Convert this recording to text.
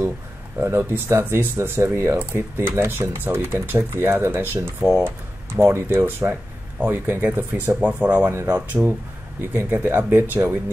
Notice that this is the series of 50 lessons, so you can check the other lesson for more details, right? Or you can get the free support for round 1 and round 2. You can get the update with.